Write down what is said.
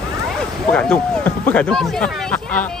不敢动，不敢动。